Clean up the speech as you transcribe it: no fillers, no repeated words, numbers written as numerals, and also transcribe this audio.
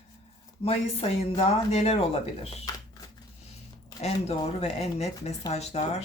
Mayıs ayında neler olabilir? En doğru ve en net mesajlar.